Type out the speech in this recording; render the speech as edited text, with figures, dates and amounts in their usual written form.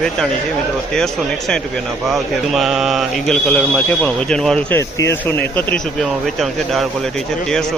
વેચાણી છે મિત્રો, 1361 રૂપિયાના ભાવ છે. એમાં ઈગલ કલરમાં છે પણ વજનવાળું છે. 1331 રૂપિયામાં વેચાણ છે. દાળ ક્વોલિટી છે. 1300.